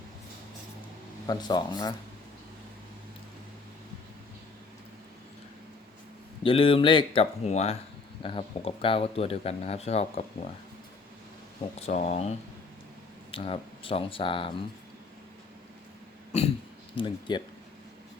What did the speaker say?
1,200นะ อย่าลืมเลขกับหัวนะครับ6กับ9ก็ตัวเดียวกันนะครับ ชอบกับหัว 62นะครับ23 17